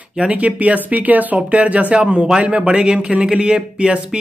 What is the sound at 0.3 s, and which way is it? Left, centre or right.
Speech, right.